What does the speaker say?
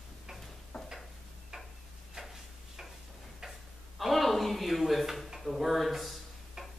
I want to leave you with the words